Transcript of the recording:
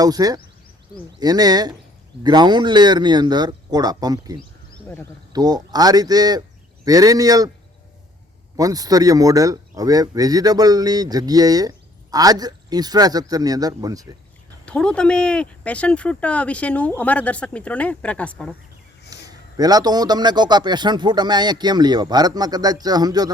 આવશે એને ગ્રાઉન્ડ લેયરની અંદર કોળા, પમ્પકિન. તો આ રીતે પેરેનિયલ પંચસ્તરીય મોડેલ હવે વેજીટેબલની જગ્યાએ આ જ ઇન્ફ્રાસ્ટ્રક્ચરની અંદર બનશે. થોડું તમે પેશન ફ્રૂટ વિશેનું અમારા દર્શક મિત્રોને પ્રકાશ પાડો. પહેલાં તો હું તમને કહું કે આ પેશન ફ્રૂટ અમે અહીંયા કેમ લઈ આવ્યા? ભારતમાં કદાચ સમજો.